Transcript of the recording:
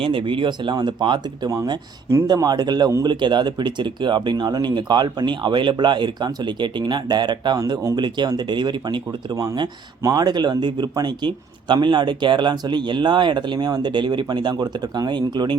இந்த வீடியோஸ் எல்லாம் வந்து பார்த்துக்கிட்டு வாங்க. இந்த மாடுகளில் உங்களுக்கு ஏதாவது பிடிச்சிருக்கு அப்படின்னாலும் நீங்கள் கால் பண்ணி அவைலபிளாக இருக்கான்னு சொல்லி கேட்டிங்கன்னா டைரெக்டாக வந்து உங்களுக்கே வந்து டெலிவரி பண்ணி கொடுத்துருவாங்க. மாடுகள் வந்து விற்பனைக்கு தமிழ்நாடு, கேரளான்னு சொல்லி எல்லா இடத்துலையுமே வந்து டெலிவரி பண்ணி தான் கொடுத்துட்ருக்காங்க. இன்க்ளூடிங்.